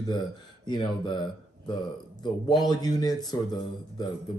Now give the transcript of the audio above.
The, you know, the wall units or the